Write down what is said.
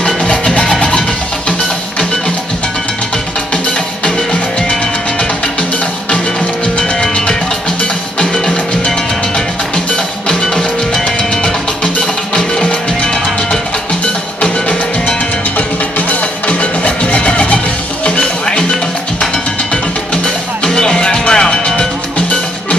Go, last round.